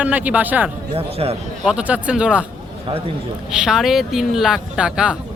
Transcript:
নাকি বাসার? ব্যবসার। কত চাচ্ছেন জোড়া? 350। 3.5 লাখ টাকা।